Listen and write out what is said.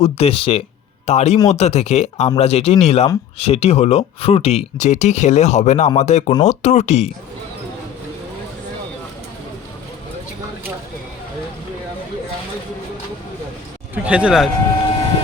উদ্দেশ্যে। তারই মধ্যে থেকে আমরা যেটি নিলাম সেটি হলো ফ্রুটি, যেটি খেলে হবে না আমাদের কোনো ত্রুটি। তুই খেতে দেখ।